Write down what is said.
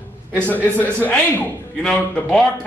It's an angle. You know, the bar.